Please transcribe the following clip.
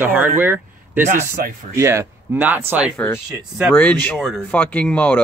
The hardware. This is Cypher. Yeah, not Cypher. Shit. Bridge fucking Moto.